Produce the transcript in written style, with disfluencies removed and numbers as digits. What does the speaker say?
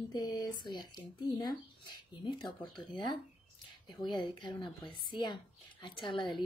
Soy argentina y en esta oportunidad les voy a dedicar una poesía a Charla de.